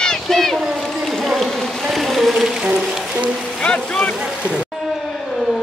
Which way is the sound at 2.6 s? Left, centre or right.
Right.